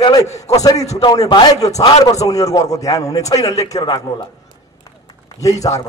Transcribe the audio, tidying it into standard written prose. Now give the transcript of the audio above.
कसरी छुटाउने बाहेक यो 4 वर्ष उनीहरूको अर्को ध्यान हुने छैन, लेखेर राख्नु होला। यही 4 वर्ष।